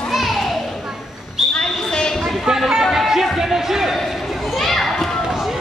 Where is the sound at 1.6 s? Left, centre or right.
Centre.